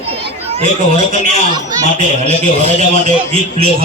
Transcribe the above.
એક વરકન્યા માટે, એટલે કે વરરાજા માટે ગીત પ્લે.